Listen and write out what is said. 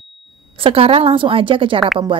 Sekarang langsung aja ke cara pembuatannya.